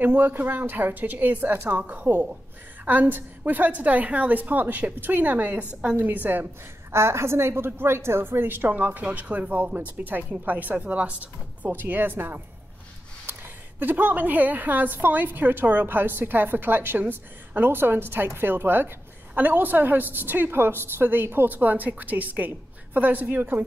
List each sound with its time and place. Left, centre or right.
0.0 s a woman's voice: right
6.9 s a woman's voice: right
11.7 s a woman's voice: right